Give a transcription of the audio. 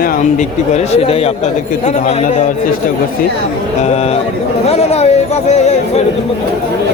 আম বিক্রি করে সেটাই আপনাদেরকে একটু ধারণা দেওয়ার চেষ্টা করছি।